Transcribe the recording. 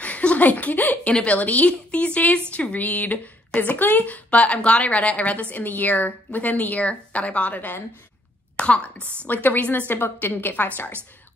like inability these days to read physically, but I'm glad I read it. I read this within the year that I bought it in. Cons, like the reason this book didn't get 5 stars.